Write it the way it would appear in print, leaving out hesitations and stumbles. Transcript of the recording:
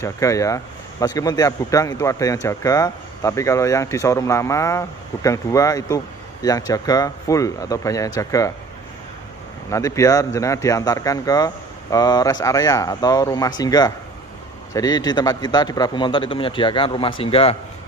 Jaga ya. Meskipun tiap gudang itu ada yang jaga, tapi kalau yang di showroom lama, gudang 2 itu yang jaga full atau banyak yang jaga. Nanti biar jenengan diantarkan ke rest area atau rumah singgah. Jadi di tempat kita di Prabu Motor itu menyediakan rumah singgah.